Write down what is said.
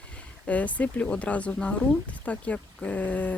Сиплю одразу на ґрунт, так як